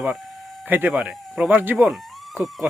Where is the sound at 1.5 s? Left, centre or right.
Right.